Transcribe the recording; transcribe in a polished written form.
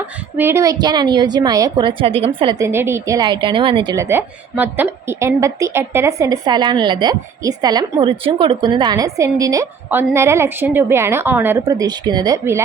വീട് വയ്ക്കാൻ അനുയോജ്യമായ കുറച്ചധികം സ്ഥലത്തിന്റെ ഡീറ്റെയിൽ ആയിട്ടാണ് വന്നിട്ടുള്ളത്. മൊത്തം 88.5 സെൻറ്റ് സ്ഥലമാണുള്ളത്. ഈ സ്ഥലം മുറിച്ചും കൊടുക്കുന്നതാണ്. സെൻറ്റിന് 1.5 ലക്ഷം രൂപയാണ് ഓണർ പ്രതീക്ഷിക്കുന്നത്. വില.